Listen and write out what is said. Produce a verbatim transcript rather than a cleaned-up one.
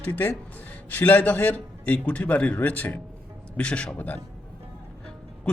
সৃষ্টিতে শিলাইদহের এই কুঠিবাড়ির রয়েছে বিশেষ অবদান।